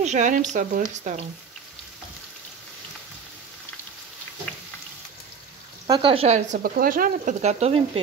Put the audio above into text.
Жарим с обоих сторон. Пока жарятся баклажаны, подготовим